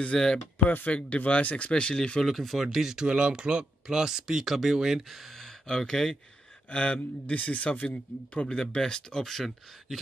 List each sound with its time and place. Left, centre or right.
0.1 s speech: centre
0.8 s a man's voice: left
1.7 s speech: left
2.2 s speech: centre
3.1 s speech: right; by 6.1 s centre
6.7 s a man's voice: left
8.3 s speech: left; by 9.9 s centre